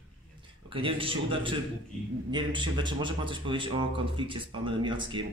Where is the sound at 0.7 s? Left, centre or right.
Centre.